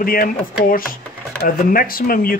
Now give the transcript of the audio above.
of course. The maximum you